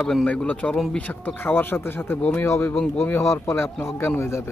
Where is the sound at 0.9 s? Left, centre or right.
Left.